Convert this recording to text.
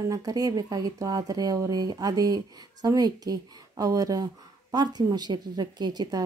ಕರೆಯಬೇಕಾಗಿತ್ತು. ಆದರೆ ಅವರೇ ಅದೇ ಸಮಯಕ್ಕೆ ಅವರ ಪಾರ್ಥಿವ ಶರೀರಕ್ಕೆ ಚಿತಾ.